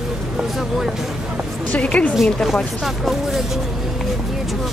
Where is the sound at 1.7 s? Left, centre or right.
Left.